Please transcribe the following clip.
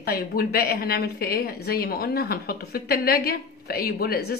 طيب والباقي هنعمل فيه إيه؟ زي ما قلنا هنحطه في التلاجة في اي بولة ازاز.